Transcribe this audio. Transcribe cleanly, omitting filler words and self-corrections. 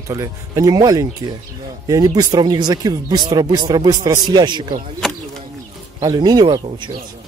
Они маленькие, и они быстро в них закидывают, быстро, быстро, быстро с ящиков. Алюминиевая получается?